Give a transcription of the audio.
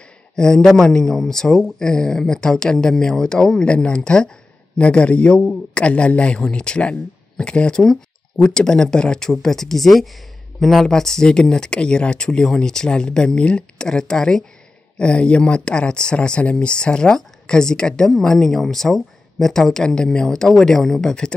እንደ ማንኛውም ሰው መታወቂያ እንደሚያወጣውም ለእናንተ ነገርየው ቀላል ላይሆን ይችላል። ምክንያቱም ውጭ በነበራችሁበት ጊዜ ምናልባት ዜግነት ቀይራችሁ ሊሆን ይችላል በሚል ጥርጣሬ የማጣራት ስራ ስለሚሰራ ከዚህ ቀደም ማንኛውም ሰው መታወቂያ እንደሚያወጣው ወዲያውኑ በፍጥነት።